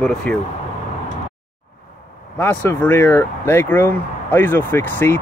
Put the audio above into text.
But a few. Massive rear legroom, Isofix seats.